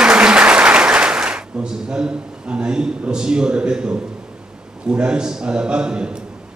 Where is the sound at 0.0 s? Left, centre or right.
Centre.